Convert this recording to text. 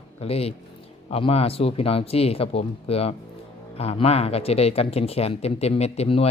ก็เลยเอามาสู่พี่น้อง FC ครับผมเพื่อ มาก็จะได้กันแข็งๆเต็มเต็มเม็ดเต็มหน่วย